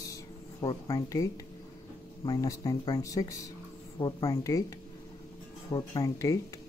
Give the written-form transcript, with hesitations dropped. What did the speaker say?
4.8 minus 9.6, 4.8, 4.8.